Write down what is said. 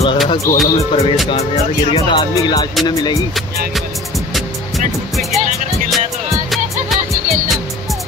लग रहा गोलों में प्रवेश कहाँ से, यहाँ से गिर गया तो आदमी की लाश भी ना मिलेगी। फ्रंट फुट पे खेलना, अगर खेलना है तो। नहीं खेलना।